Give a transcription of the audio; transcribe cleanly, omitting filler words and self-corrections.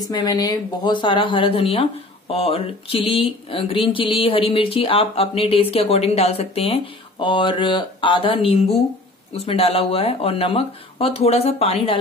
इसमें मैंने बहुत सारा हरा धनिया और chilli, green chilli, हरी मिर्ची आप अपने टेस्ट के अकॉर्डिंग डाल सकते हैं, और आधा नींबू उसमें डाला हुआ है और नमक और थोड़ा सा पानी डाल।